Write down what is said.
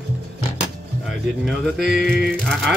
I didn't know that they... I